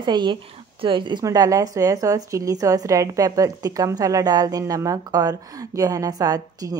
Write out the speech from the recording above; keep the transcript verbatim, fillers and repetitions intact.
है ये। तो इसमें डाला है soya sauce, chilli sauce, red pepper, tikka masala डाल दें, नमक और जो है ना साथ।